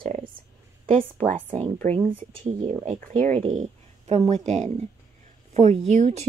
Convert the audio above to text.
This blessing brings to you a clarity from within for you to